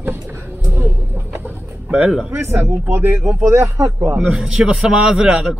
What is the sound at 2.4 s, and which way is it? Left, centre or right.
Speech, right.